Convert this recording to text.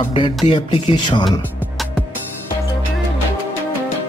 Update the application.